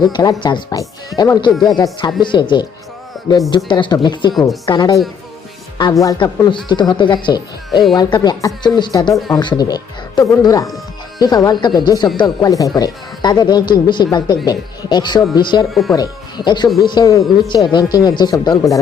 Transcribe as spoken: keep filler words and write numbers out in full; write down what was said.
খেলার চান্স পায়। এমনকি দুই হাজার ছাব্বিশে যে যুক্তরাষ্ট্র, মেক্সিকো, কানাডায় ওয়ার্ল্ড কাপ অনুষ্ঠিত হতে যাচ্ছে, এই ওয়ার্ল্ড কাপে আটচল্লিশটা দল অংশ নেবে। তো বন্ধুরা, ফিফা ওয়ার্ল্ড কাপে যেসব দল কোয়ালিফাই করে তাদের র্যাঙ্কিং বেশিরভাগ দেখবেন একশো বিশের উপরে। একশো বিশের নিচে র্যাঙ্কিংয়ের যেসব দলগুলো।